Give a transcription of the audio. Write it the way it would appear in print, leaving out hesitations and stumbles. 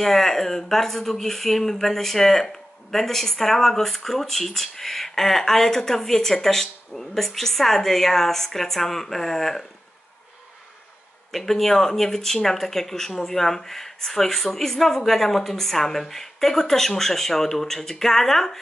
Bardzo długi film, będę się starała go skrócić, ale to wiecie, też bez przesady ja skracam, jakby nie wycinam, tak jak już mówiłam, swoich słów i znowu gadam o tym samym. Tego też muszę się oduczyć. Gadam.